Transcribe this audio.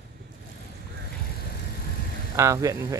Huyện.